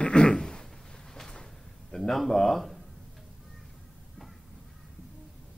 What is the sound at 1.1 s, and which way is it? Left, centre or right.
Cupboard open or close, centre.